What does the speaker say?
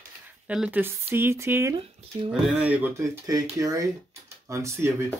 The little seating. Cute. And then you go to take care of it and save it.